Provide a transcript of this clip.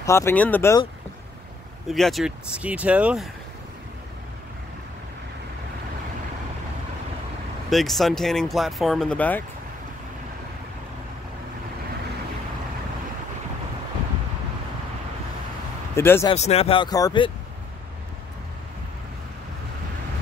Hopping in the boat, you've got your ski tow, big suntanning platform in the back. It does have snap out carpet.